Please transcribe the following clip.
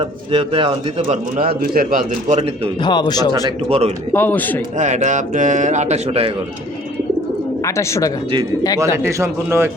যেহেতু এখন দিতে পারবো না, 2-4-5 দিন পরে নিতে হইবে। হ্যাঁ, অবশ্যই, বাচ্চাটা একটু বড় হইলে। অবশ্যই। হ্যাঁ, এটা আপনার 2800 টাকা করে। 2800 টাকা। জি। একদম। কোয়ালিটি সম্পূর্ণ।